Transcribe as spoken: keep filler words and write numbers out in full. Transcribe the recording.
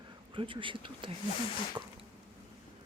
Urodził się tutaj, na Bambuku.